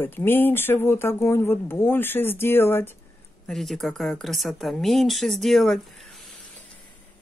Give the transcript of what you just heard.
Меньше вот огонь, вот больше сделать. Смотрите, какая красота. Меньше сделать.